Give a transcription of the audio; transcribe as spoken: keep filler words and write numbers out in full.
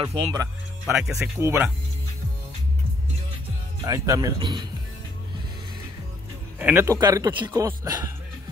Alfombra para que se cubra. Ahí está, mira. En estos carritos chicos.